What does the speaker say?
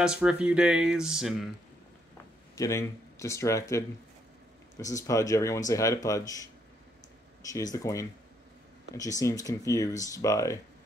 For a few days and getting distracted. This is Pudge. Everyone say hi to Pudge. She is the queen. And she seems confused by